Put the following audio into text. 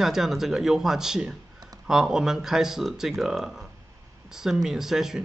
下降的这个优化器。好，我们开始这个声明 session。